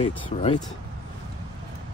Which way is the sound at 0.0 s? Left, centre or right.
Left.